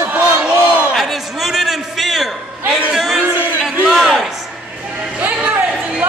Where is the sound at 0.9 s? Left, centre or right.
Centre.